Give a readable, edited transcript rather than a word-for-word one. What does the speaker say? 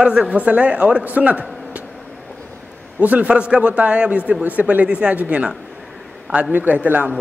फ़र्ज़ ग़ुस्ल है और सुन्नत है। गुस्ल फ़र्ज़ कब होता है? अब इससे पहले हदीसें आ चुकी हैं ना, आदमी को एहतलाम हो।